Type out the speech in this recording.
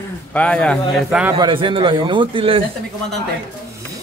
Vaya, están apareciendo los inútiles. Este es mi comandante.